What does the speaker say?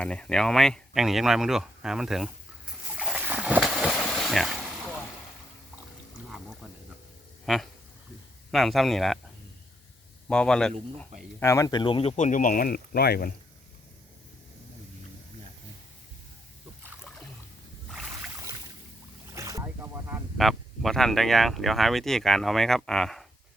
อันนี้เดี๋ยวเอาไหมแองหนีจักหน่อยมึงดูหามันถึง เนี่ย น้ำบ่ปานใดดอก ฮะ น้ำซ้ำนี่ละ บ่เลิก หลุมลงไปอยู่ มันเป็นหลุมอยู่พุ่นอยู่หม่องมันน้อยมัน ครับบ่ท่านจังยางเดี๋ยวหาวิธีการเอาไหมครับ